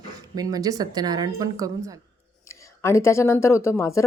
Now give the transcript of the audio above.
Main म्हणजे सत्यनारायण पण करून झालं. आणि त्याच्यानंतर होतं माझं.